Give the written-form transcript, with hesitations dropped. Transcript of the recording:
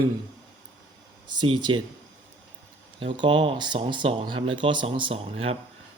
1 4 7 แล้วก็ 2 2ครับ แล้วก็ 2 2 นะครับ